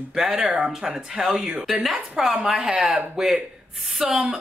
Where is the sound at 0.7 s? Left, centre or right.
Centre.